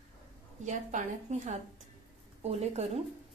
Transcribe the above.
यात पाण्यात मी हात ओले करून.